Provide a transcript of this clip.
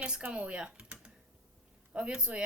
Nie skamuję. Obiecuję.